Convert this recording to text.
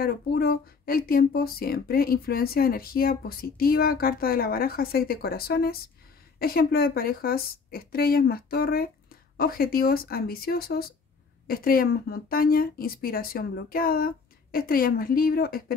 Claro puro, el tiempo siempre, influencia, energía positiva, carta de la baraja, 6 de corazones, ejemplo de parejas, estrellas más torre, objetivos ambiciosos, estrellas más montaña, inspiración bloqueada, estrellas más libro,